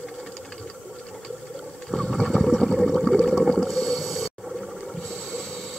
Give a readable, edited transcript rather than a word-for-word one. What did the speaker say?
(no speech)